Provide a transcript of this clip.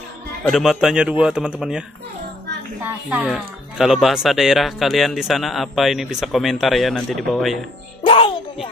Ada matanya dua teman-teman ya. Iya. Kalau bahasa daerah kalian di sana apa ini, bisa komentar ya nanti di bawah ya.